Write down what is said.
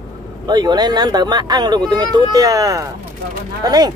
Los yuav nab ntawv maj aaj rau kuv tus me tub tiag. Tab Neej.